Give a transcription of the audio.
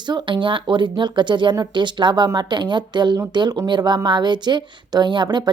અહીંયા original કચરિયાનો test લાવવા માટે અહીંયા તેલનું તેલ ઉમેરવામાં આવે છે. તો અહીંયા આપણે